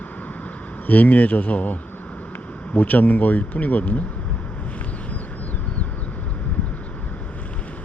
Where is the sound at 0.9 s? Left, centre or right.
Left.